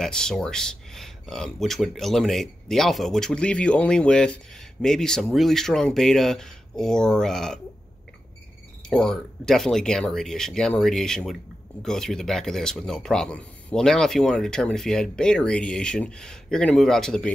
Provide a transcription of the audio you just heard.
That source, which would eliminate the alpha, which would leave you only with maybe some really strong beta or definitely gamma radiation. Gamma radiation would go through the back of this with no problem. Well, now if you want to determine if you had beta radiation, you're going to move out to the